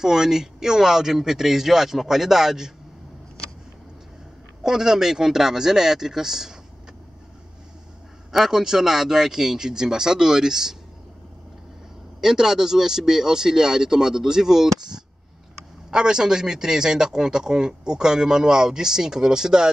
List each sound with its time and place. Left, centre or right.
0.0 s a man's voice: centre
4.6 s a man's voice: centre
8.3 s a man's voice: centre
12.2 s a man's voice: centre
15.9 s a man's voice: centre